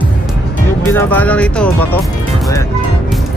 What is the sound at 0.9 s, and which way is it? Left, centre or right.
Speech, centre.